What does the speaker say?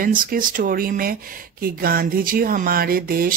की स्टोरी में कि गांधी जी हमारे देश।